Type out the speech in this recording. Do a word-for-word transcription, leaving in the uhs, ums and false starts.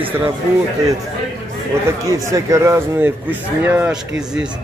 Работает. Вот такие всякие разные вкусняшки здесь.